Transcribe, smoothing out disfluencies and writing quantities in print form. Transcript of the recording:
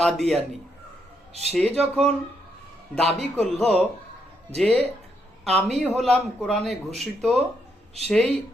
কাদিয়ানি। সে যখন দাবি করল যে আমি হলাম কোরআনে ঘোষিত সেই